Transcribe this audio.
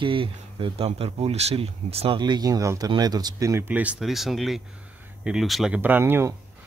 Okay, the damper pulley seal, it's not leaking, the alternator's been replaced recently, it looks like a brand new.